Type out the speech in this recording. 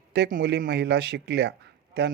कित्येक मुली महिला शिकल्या. त्या.